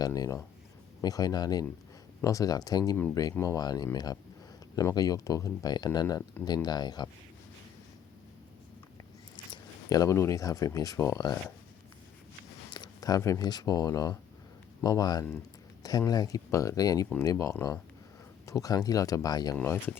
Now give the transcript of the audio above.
กันเลยเนาะ ไม่ค่อยน่าเล่น นอกจากแท่งที่มันเบรกเมื่อวานเห็นไหมครับ แล้วมันก็ยกตัวขึ้นไป อันนั้นเล่นได้ครับ เดี๋ยวเรามาดูใน time frame H4 time frame H4 เนาะ เมื่อวานแท่งแรกที่เปิดก็อย่างที่ผมได้บอกเนาะ ทุกครั้งที่เราจะ buy อย่างน้อยสุด